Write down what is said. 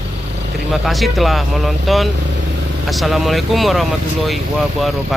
Terima kasih telah menonton. Assalamualaikum warahmatullahi wabarakatuh.